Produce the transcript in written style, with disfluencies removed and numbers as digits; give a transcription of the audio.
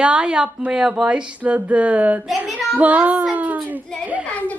Yapmaya başladı. Demir almazsa Vay. küçükleri ben de.